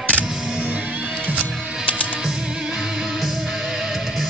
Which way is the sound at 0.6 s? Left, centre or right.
Right.